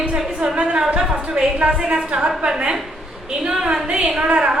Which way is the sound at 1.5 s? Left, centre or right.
Right.